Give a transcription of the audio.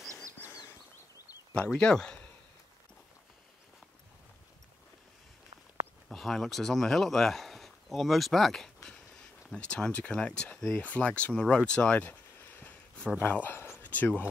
Back we go. The Hilux is on the hill up there, almost back. And it's time to collect the flags from the roadside for about 2